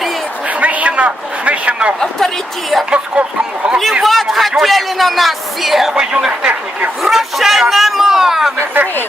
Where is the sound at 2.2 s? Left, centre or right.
Centre.